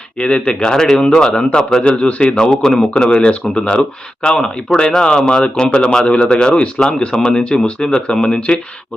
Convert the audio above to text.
ఏదైతే గారడి ఉందో అదంతా ప్రజలు చూసి నవ్వుకొని ముక్కున వేలేసుకుంటున్నారు. కావున ఇప్పుడైనా కొంపెల్ల మాధవిలత గారు ఇస్లాంకి సంబంధించి, ముస్లింలకు సంబంధించి,